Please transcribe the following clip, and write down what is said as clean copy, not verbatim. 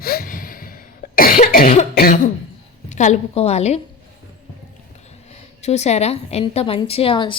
కలుపుకోవాలి. చూసారా ఎంత మంచిగా.